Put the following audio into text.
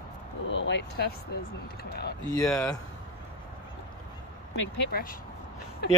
The little white tufts, those need to come out. Yeah. Make a paintbrush.